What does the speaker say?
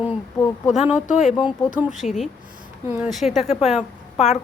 প্রধানত এবং প্রথম সিঁড়ি, সেটাকে পার।